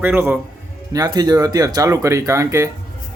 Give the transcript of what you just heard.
કર્યો હતો ત્યાંથી જ અત્યારે ચાલુ કરી, કારણ કે.